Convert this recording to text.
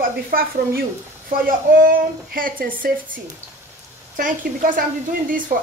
Be far from you for your own health and safety. Thank you, because I'm doing this for.